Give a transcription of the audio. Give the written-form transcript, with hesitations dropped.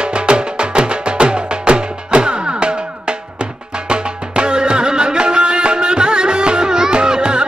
ढोला मंगवाया मैं बाहरों, ढोला।